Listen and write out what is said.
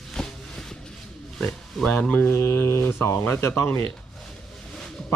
นี่แวนมือสองก็จะต้องนี่